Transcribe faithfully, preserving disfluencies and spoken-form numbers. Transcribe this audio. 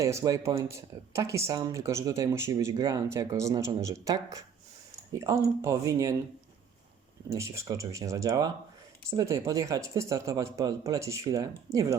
Jest waypoint taki sam, tylko że tutaj musi być ground jako zaznaczone, że tak. I on powinien, jeśli wszystko oczywiście zadziała, sobie tutaj podjechać, wystartować, po, polecieć chwilę i wylądować.